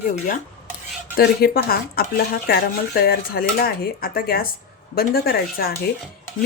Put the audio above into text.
घेऊया. तर हे पहा, आपला हा कॅरमल तयार झालेला आहे. आता गॅस बंद करायचा आहे. मी.